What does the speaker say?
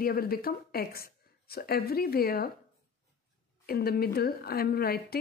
Will become X. So everywhere in the middle I am writing.